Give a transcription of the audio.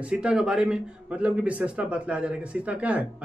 सीता के बारे में मतलब कि विशेषता बतलाया जा रहा है कि सीता क्या है?